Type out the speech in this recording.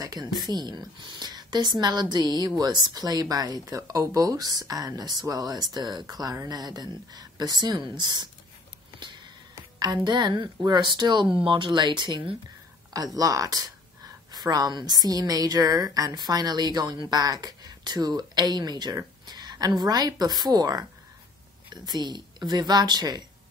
Second theme. This melody was played by the oboes and as well as the clarinet and bassoons. And then we are still modulating a lot from C major and finally going back to A major. And right before the vivace.